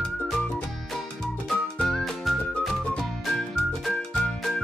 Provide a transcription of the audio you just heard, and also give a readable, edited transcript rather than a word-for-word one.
(no speech)